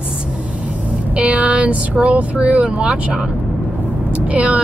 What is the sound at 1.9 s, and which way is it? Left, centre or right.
Speech, right.